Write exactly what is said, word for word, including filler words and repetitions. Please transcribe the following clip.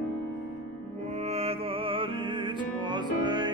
Whether it was